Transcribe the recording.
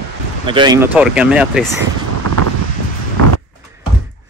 Nu går jag in och torkar mig, Beatrice.